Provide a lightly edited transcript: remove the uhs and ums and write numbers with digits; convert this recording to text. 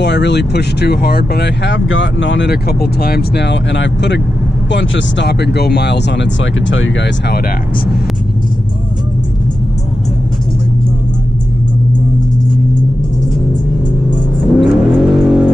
I really pushed too hard, but I have gotten on it a couple times now, and I've put a bunch of stop and go miles on it so I could tell you guys how it acts.